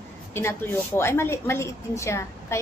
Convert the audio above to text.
Pinatuyo ko. Ay, maliit din siya. Kaya